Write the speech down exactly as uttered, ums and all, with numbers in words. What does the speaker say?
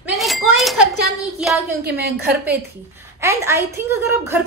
मैंने कोई खर्चा नहीं किया क्योंकि मैं घर पे थी। And I think अगर आप घर